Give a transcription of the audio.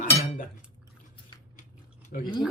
안 한다. 여기.